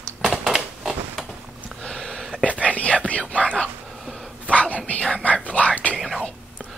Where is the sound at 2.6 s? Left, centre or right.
Left.